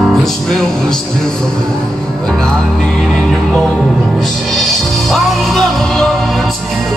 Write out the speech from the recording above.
This meal was different, and I needed you most. I'm gonna love you till.